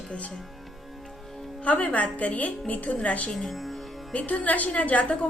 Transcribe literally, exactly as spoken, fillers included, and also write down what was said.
છે. હવે વાત કરીએ મિથુન રાશિની. મિથુન રાશિના જાતકો.